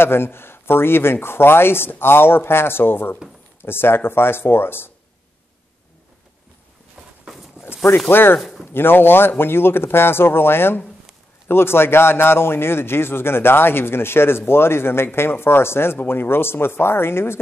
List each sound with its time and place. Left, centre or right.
0.0 s a man's voice: left
8.1 s a man's voice: left
8.4 s speech: centre
8.7 s a man's voice: left